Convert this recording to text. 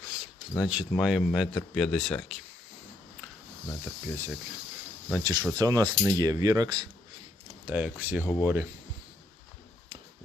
Значить, маємо метр 50. Метр 50. Значить, що це у нас не є Віракс, так як всі говорять.